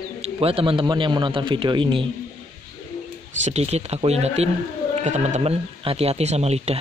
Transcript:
Buat teman-teman yang menonton video ini, sedikit aku ingetin ke teman-teman, hati-hati sama lidah.